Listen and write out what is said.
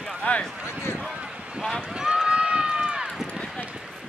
Hey.